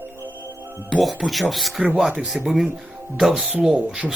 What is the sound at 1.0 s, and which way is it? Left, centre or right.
Speech, centre.